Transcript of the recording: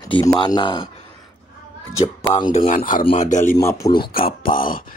Di mana Jepang dengan armada 50 kapal.